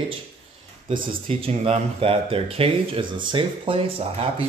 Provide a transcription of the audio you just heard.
This is teaching them that their cage is a safe place, a happy